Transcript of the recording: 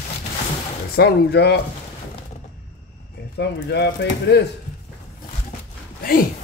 The sunroof job. And sunroof job paid for this. Dang.